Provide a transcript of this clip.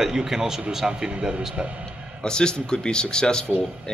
You can also do something in that respect. A system could be successful.